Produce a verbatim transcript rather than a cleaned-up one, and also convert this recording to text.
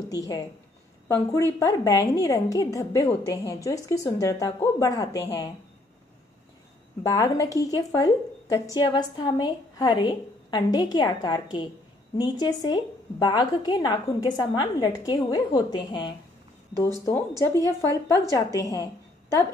होती है। पंखुड़ी पर बैंगनी रंग के धब्बे होते हैं जो इसकी सुंदरता को बढ़ाते हैं। बाघनखी के फल कच्ची अवस्था में हरे अंडे के आकार के, नीचे से बाघ के नाखून के समान लटके हुए होते हैं। दोस्तों, जब यह फल पक जाते हैं तब।